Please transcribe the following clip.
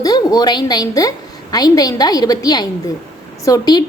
ஓர் ஐந்து ஐந்து, ஐந்து ஐந்தா 25. So D.